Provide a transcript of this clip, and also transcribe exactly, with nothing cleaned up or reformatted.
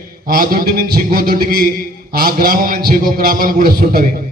ఆ దొడ్డి నుంచి ఇంకో దొడ్డికి, ఆ గ్రామం నుంచి ఇంకో గ్రామానికి కూడా వస్తుంటది.